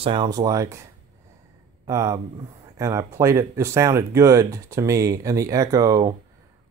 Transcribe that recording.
Sounds like. And I played it, it sounded good to me, and the echo